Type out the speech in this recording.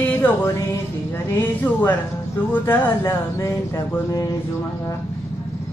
Dogoni tigani suwara tuguta la menta gome jumara.